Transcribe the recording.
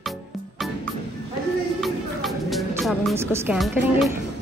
तो अब हम इसको स्कैन करेंगे।